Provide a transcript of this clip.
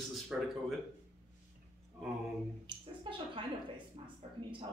The spread of COVID. It's a special kind of face mask, though. Can you tell